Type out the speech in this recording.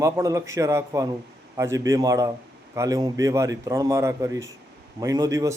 પણ લક્ષ્ય રાખવાનું, આજે બે માળા, કાલે હું બે વારી ત્રણ માળા કરીશ, મહિનો દિવસ.